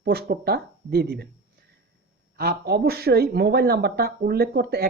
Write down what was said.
পোস্টকোডটা দিয়ে দিবেন। আর অবশ্যই মোবাইল নাম্বারটা উল্লেখ করতে।